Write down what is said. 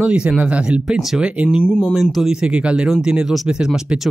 No dice nada del pecho, ¿eh? En ningún momento dice que Calderón tiene dos veces más pecho.